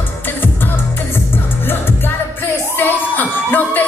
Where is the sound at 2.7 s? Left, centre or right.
Left.